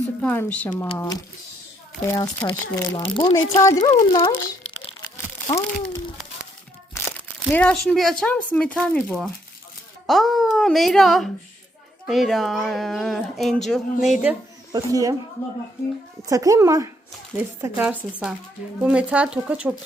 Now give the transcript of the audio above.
Süpermiş ama. Beyaz taşlı olan. Bu metal değil mi bunlar? Aa. Meyra, şunu bir açar mısın? Metal mi bu? Aa, Meyra. Meyra. Angel. Neydi? Bakayım. Takayım mı? Neyse, takarsın sen. Bu metal toka çok.